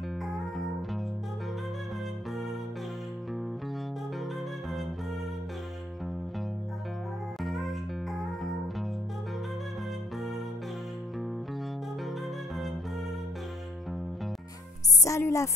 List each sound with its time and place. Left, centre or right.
0.2 s music: centre
7.4 s music: centre
15.0 s music: left